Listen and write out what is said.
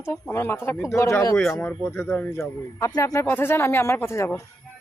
তো আমার মাথাটা খুব আমি তো যাবোই, গরম হয়ে যাচ্ছে। আমার পথে তো আমি যাবোই। আপনি আপনার পথে যান, আমি আমার পথে যাব।